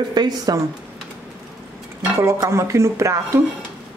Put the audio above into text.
Perfeição. Vou colocar uma aqui no prato.